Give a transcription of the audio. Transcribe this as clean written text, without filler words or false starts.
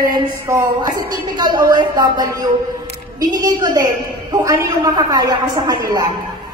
Parents ko, as a typical OFW, binigay ko din kung ano yung makakaya ko sa kanila.